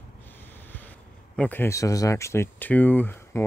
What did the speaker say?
Okay, so there's actually two more